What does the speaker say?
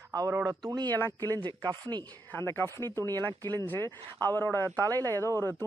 அவரோட துணியெல்லாம் கிழிஞ்சு, கஃப்னி, அந்த கஃப்னி துணியெல்லாம் கிழிஞ்சு அவரோட தலையில் ஏதோ ஒரு